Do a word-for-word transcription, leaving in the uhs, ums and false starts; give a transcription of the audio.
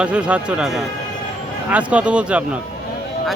ছশো সাতশো টাকা। আজ কত বলছে আপনার?